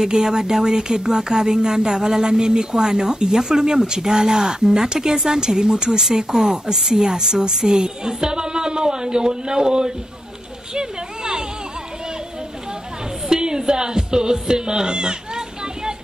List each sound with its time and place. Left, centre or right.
0.0 s a woman's voice: right
10.7 s a sound: right
13.3 s music: right